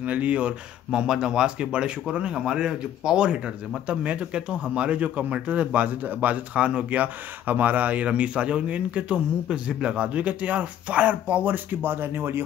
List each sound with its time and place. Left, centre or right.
0.0 s speech: right